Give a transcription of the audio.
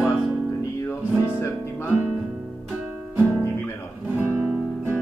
Fa sostenido, Si séptima y Mi menor.